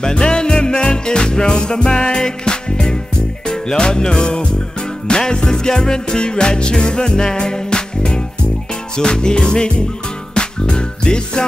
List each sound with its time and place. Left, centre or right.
0.0 s music: left